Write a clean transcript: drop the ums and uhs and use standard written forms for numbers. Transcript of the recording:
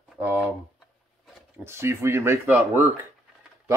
Let's see if we can make that work.